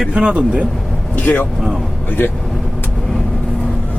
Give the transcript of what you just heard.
편하던데? 이게요? 어. 이게.